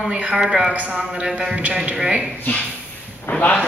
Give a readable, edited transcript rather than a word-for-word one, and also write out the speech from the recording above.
Only hard rock song that I've ever tried to write.